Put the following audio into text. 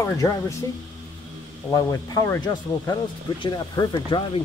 Power driver's seat, along with power adjustable pedals to put you in that perfect driving.